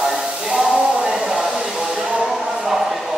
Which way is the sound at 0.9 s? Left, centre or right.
Right.